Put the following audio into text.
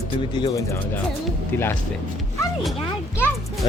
तुम्ही तिघं पण जावा, जावा. ती लास्ट आहे. अरे यार, क्या?